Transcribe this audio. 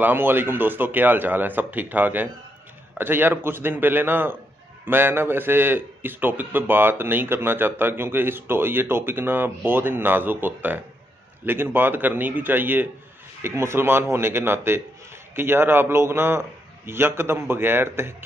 अस्सलामुअलैकुम दोस्तों, क्या हाल चाल है? सब ठीक ठाक हैं? अच्छा यार, कुछ दिन पहले ना मैं ना वैसे इस टॉपिक पे बात नहीं करना चाहता क्योंकि ये टॉपिक ना बहुत ही नाजुक होता है, लेकिन बात करनी भी चाहिए एक मुसलमान होने के नाते कि यार आप लोग ना यकदम बगैर।